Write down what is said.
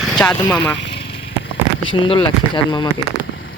চাঁদ মামা, কি সুন্দর লাগছে চাঁদ মামাকে।